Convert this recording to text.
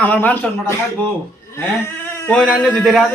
আমার মান সম্মানটা থাকবো? হ্যাঁ, ওই নান্নে যদি রাজি।